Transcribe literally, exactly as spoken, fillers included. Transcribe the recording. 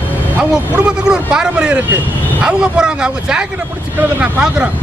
அவங்க குடும்பத்துக்குள்ள ஒரு பாரம்பரியம் இருக்கு. அவங்க போறாங்க, அவங்க ஜாக்கெட்டை பிடிச்சி கிளறது நான் பாக்குறேன்.